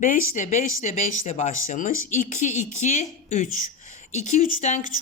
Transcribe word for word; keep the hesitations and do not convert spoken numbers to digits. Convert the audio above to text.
beş ile beş ile beş ile başlamış. iki, iki, üç. iki üçten küçük.